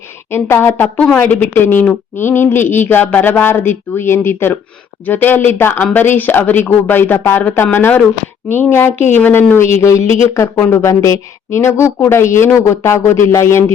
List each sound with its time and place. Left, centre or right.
0.3 s speech: left
0.7 s speech: left
2.1 s speech: left